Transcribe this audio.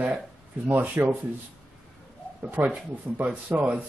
That, because my shelf is approachable from both sides.